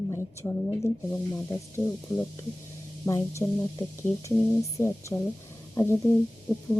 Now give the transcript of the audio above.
মায়ের জন্মদিন এবং মাদার্স ডে উপলক্ষে মায়ের জন্য একটা গিফট নিয়ে এসেছি। আর চলো, আজকে তো।